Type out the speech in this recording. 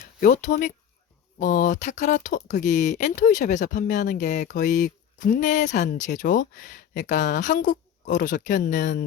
요 토믹 타카라토 거기 엔토이샵에서 판매하는 게 거의 국내산 제조, 그러니까 한국어로 적혀있는.